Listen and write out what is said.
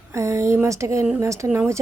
এই মাছটার নাম হচ্ছে।